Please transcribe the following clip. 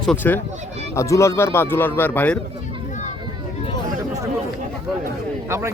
চলছে আর জুলাসবার বা জুলাসবার ভাইয়ের। আমরা।